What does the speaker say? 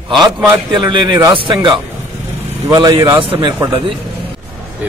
ఆత్మహత్యలు లేని రాష్ట్రంగా ఇవాళ ఈ రాష్ట్రం ఏర్పడ్డది.